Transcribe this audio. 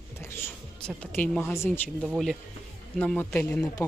Так що це такий магазинчик доволі на мотелі непоганий.